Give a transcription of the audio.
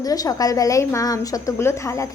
সকালবেলায় মা আমসত্ত্বগুলো থালা।